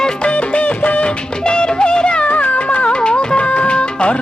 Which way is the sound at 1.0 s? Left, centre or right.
Centre.